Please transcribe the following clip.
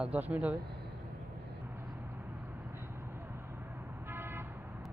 5-10 minute হবে।